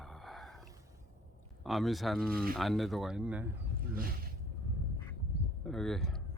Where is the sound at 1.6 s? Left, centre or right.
Centre.